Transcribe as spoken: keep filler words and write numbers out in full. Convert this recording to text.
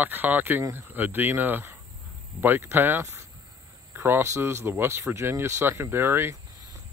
Hocking Adena bike path crosses the West Virginia Secondary.